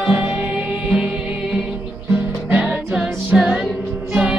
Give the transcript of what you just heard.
แต่ถ้าฉันได้